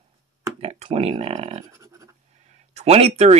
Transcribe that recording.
Got 29. 23.